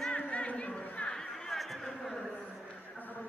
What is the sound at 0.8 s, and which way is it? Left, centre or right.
Chatter, left.